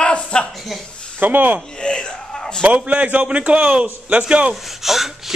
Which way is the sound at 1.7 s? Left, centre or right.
Centre.